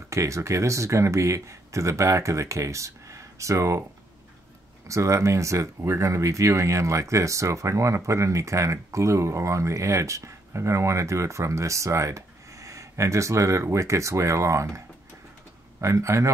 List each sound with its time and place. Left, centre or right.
0.1 s speech: right
4.8 s speech: right
15.8 s speech: right